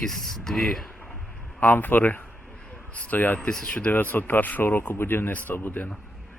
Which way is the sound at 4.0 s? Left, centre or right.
Left.